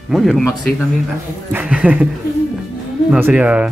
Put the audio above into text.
Muy bien. Un Maxi también. No, sería.